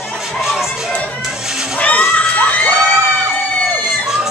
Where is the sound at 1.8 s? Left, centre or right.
Left.